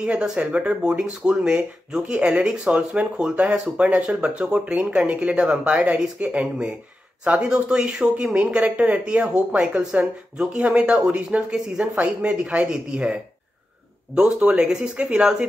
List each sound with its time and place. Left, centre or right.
0.0 s speech: centre
11.5 s speech: centre
11.9 s speech: right